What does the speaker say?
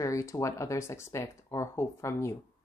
To what others expect or hope from you.